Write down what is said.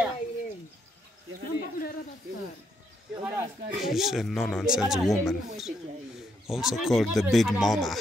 She's a no-nonsense woman, also called the Big Mama.